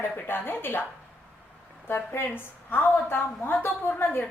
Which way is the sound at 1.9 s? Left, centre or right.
Left.